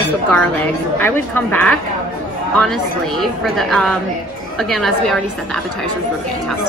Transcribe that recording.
With garlic. I would come back, honestly, for the, again, as we already said, the appetizers were fantastic.